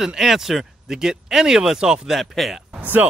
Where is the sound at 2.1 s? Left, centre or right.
Centre.